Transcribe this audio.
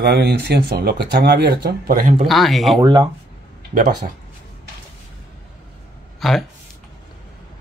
Dar el incienso. Los que están abiertos, por ejemplo, a un lado, voy a pasar. A ver.